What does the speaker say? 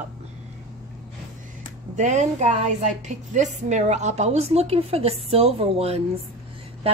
Then, guys, I picked this mirror up. I was looking for the silver ones that